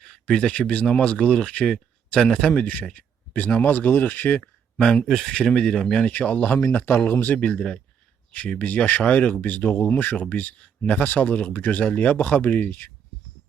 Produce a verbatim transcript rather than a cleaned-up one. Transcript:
Bir də ki, biz namaz qılırıq ki, cənnətə mi düşək? Biz namaz qılırıq ki, mən öz fikrimi deyirəm, yəni ki, Allaha minnətdarlığımızı bildirək ki, biz yaşayırıq, biz doğulmuşuq, biz nəfəs alırıq, bu gözəlliyə baxa bilirik.